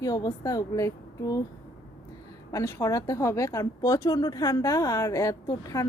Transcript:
কি অবস্থা, ওগুলো একটু মানে সরাতে হবে, কারণ প্রচণ্ড ঠান্ডা। আর এত ঠান্ডা।